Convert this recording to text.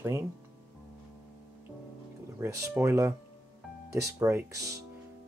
Clean. Got the rear spoiler, disc brakes.